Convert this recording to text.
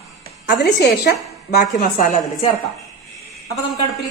അതിനുശേഷം ബാക്കി മസാല അതിൽ ചേർക്കാം. അപ്പൊ നമുക്ക് അടുപ്പിൽ